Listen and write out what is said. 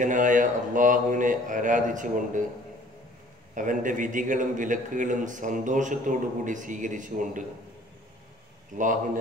അള്ളാഹുവിനെ ആരാധിച്ചുകൊണ്ട് അവന്റെ വിധികളും വിലക്കുകളും സന്തോഷത്തോടു കൂടി സ്വീകരിച്ചുകൊണ്ട് അള്ളാഹുവിനെ.